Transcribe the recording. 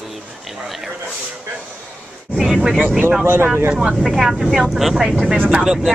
Food in the airport. Seated with your seatbelt fastened once the captain feels it is safe to move about the